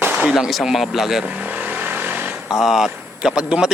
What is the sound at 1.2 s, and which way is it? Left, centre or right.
Vehicle, centre.